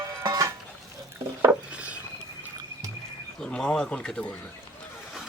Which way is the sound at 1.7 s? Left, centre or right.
Centre.